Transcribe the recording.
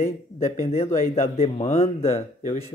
Dependendo aí da demanda, eu